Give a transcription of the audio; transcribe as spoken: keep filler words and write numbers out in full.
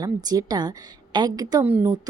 যেটা একদম নতুন।